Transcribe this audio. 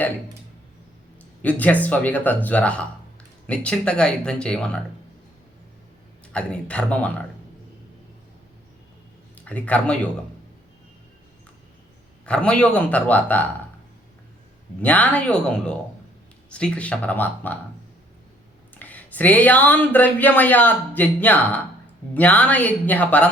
యుధ్యస్వ విగత జ్వర, నిశ్చింతగా యుద్ధం చేయమన్నాడు. అది నీ ధర్మం అన్నాడు. అది కర్మయోగం. కర్మయోగం తర్వాత జ్ఞానయోగంలో శ్రీకృష్ణ పరమాత్మ శ్రేయాన్ ద్రవ్యమయాద్యజ్ఞ జ్ఞానయజ్ఞ.